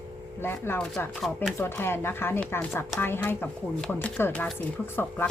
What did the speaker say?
และเราจะขอเป็นตัวแทนนะคะ ในการจับไพ่ให้กับคุณคนที่เกิดราศีพฤษภลั